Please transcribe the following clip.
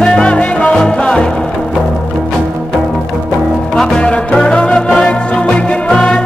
And I hang on tight. I better turn on the lights so we can ride.